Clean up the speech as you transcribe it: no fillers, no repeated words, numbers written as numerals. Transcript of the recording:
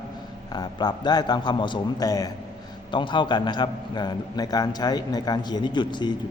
ปรับได้ตามความเหมาะสมแต่ ต้องเท่ากันนะครับในการใช้ในการเขียนที่จุด C จุด